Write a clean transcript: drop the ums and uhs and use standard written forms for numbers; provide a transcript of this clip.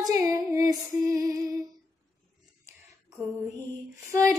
जैसे कोई।